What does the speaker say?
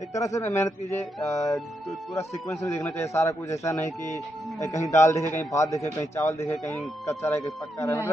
एक तरह से मैं मेहनत कीजिए, तो पूरा सीक्वेंस में देखना चाहिए सारा कुछ। ऐसा नहीं कि कहीं दाल देखे, कहीं भात देखे, कहीं चावल देखे, कहीं कच्चा रहे, कहीं पक्का रहे।